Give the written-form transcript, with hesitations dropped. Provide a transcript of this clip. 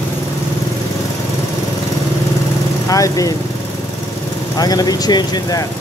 High beam. I'm gonna be changing that.